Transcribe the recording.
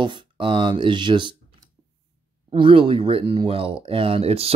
Is just really written well, and it's